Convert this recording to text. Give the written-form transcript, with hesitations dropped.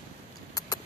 (no speech)